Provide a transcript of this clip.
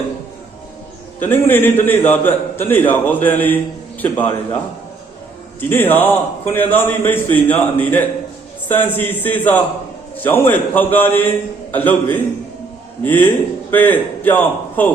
တနင်္ဂနွေနေ့တနေ့သာအတွက်တနေ့တာဟောတန်လေးဖြစ်ပါတယ်ဗျာ။ဒီနေ့ဟာခုနှစ်သားသီးမိတ်ဆွေများအနေနဲ့စံစီစေးစားရောင်းဝယ်ဖောက်ကားခြင်းအလုပ်တွင်မြေပဲပြောင်းဖုတ်။